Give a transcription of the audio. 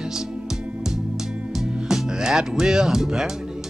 That we're burning.